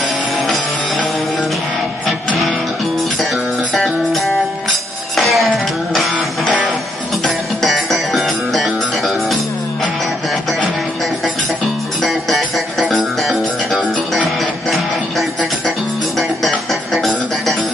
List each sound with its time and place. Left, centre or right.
3.7 s music: centre
7.2 s music: centre
12.0 s music: centre